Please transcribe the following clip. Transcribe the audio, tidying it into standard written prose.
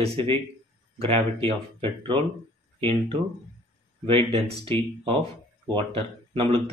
Specific gravity of petrol into weight density of water. நம்மளுக்கு.